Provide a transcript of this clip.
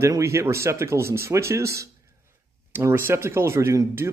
Then we hit receptacles and switches. On receptacles, we're doing